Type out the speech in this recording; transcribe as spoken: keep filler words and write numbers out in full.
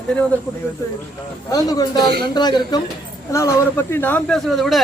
நினைவேந்தல் கூட்டத்திற்கு கலந்து கொண்டால் நன்றாக இருக்கும். ஆனால் அவரை பற்றி நாம் பேசுவதை விட.